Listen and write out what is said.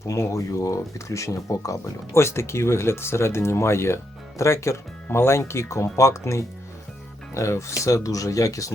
Допомогою підключення по кабелю. Ось такий вигляд всередині має трекер, маленький, компактний, все дуже якісно.